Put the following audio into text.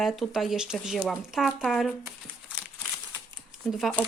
Tutaj jeszcze wzięłam tatar. Dwa.